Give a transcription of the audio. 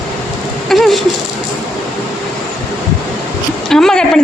அம்மா கட் பண்ணி.